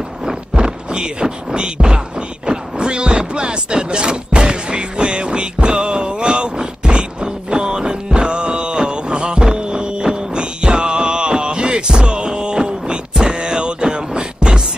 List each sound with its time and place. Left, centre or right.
0.6 s speech: right
2.4 s mechanisms: right
13.2 s music: right